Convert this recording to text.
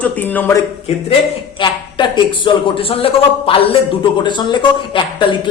3 নম্বরের ক্ষেত্রে একটা টেক্সচুয়াল কোটেশন লেখো, বা পারলে দুটো কোটেশন লেখো, একটা লিখলে।